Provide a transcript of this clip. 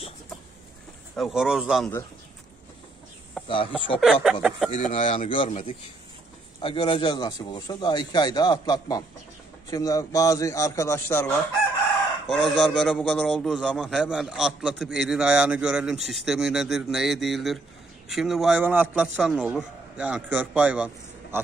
Tabii horozlandı. Daha hiç hoplatmadık. Elini ayağını görmedik. Ha, göreceğiz nasip olursa. Daha 2 ay daha atlatmam. Şimdi bazı arkadaşlar var. Horozlar böyle bu kadar olduğu zaman hemen atlatıp elini ayağını görelim. Sistemi nedir, neye değildir. Şimdi bu hayvanı atlatsan ne olur? Yani körpe hayvan.